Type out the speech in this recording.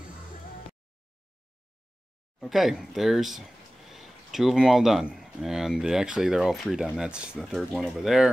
Okay, there's two of them all done, and they're all three done. That's the third one over there.